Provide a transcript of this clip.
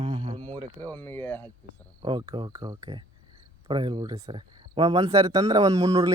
ಅದು 3 ಎಕರೆ ಒಮ್ಮೆಗೆ ಹಾಕ್ತೀವಿ sir. Okay okay okay ಪರವಾಗಿಲ್ಲ ಬಿಡ್ರಿ ಸರ್. ಒಂದು ಸಾರಿ ತಂದ್ರೆ ಒಂದು 300.